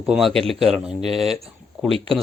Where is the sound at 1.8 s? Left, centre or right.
Right.